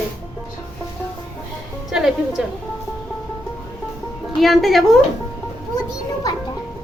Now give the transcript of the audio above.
চলে পিহু চল। কি আনতে যাবো? পুদিনা পাতা।